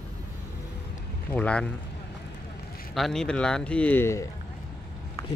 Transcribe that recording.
โอ้ร้านนี้เป็นร้านที่